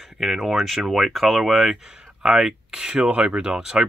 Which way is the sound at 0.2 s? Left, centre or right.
Centre.